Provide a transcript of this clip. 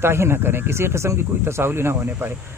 ही न करें, किसी किस्म की कोई तसाहुली ना होने पाए।